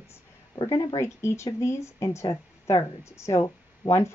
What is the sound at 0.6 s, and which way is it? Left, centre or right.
Speech, left.